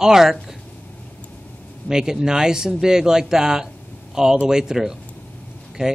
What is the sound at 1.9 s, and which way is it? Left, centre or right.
A man's voice, centre.